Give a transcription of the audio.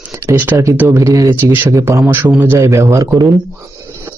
রেজিস্টারকৃত veterinary চিকিৎসকের পরামর্শ অনুযায়ী ব্যবহার করুন।